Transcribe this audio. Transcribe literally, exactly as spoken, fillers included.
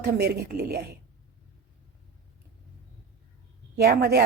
कोथिंबीर घेतलेली आहे. यामध्ये.